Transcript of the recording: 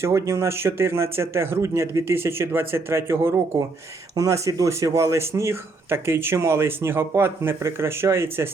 Сьогодні у нас 14 грудня 2023 року. У нас і досі валить сніг, такий чималий снігопад, не прекращається.